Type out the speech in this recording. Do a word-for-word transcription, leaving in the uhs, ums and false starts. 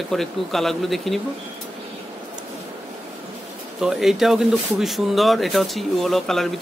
করে একটু কালারগুলো দেখে নিব। তো এইটাও কিন্তু খুবই সুন্দর, এটা হচ্ছে ইয়েলো কালার।